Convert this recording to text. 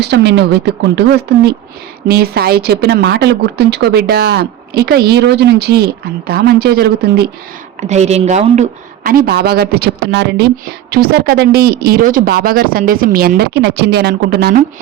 అదృష్టం నిన్ను వెతుక్కుంటూ వస్తుంది. నీ సాయి చెప్పిన మాటలు గుర్తుంచుకో బిడ్డా. ఇక ఈ రోజు నుంచి అంతా మంచిగా జరుగుతుంది, ధైర్యంగా ఉండు అని బాబాగారితో చెప్తున్నారండి. చూశారు కదండి, ఈరోజు బాబాగారి సందేశం మీ అందరికీ నచ్చింది అని అనుకుంటున్నాను.